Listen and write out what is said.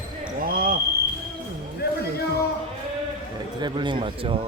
와. 네, 트래블링 맞죠.